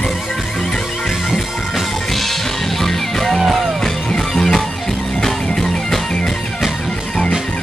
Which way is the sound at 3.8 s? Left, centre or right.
Centre.